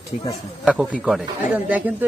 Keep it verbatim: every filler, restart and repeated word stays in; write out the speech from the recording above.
ঠিক আছে। দেখো কি করে। দেখেন তো।